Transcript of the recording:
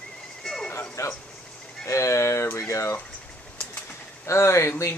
No. There we go. Alright, lean.